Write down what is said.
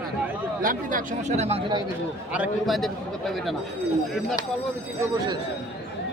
Lumpy থাক, সমস্যা নেই, মাংস লাগে বেশি। আর কুরবানিতে বিক্রি করতে হবে, এটা না 3 মাস পালবো, বিক্রি করবো, শেষ।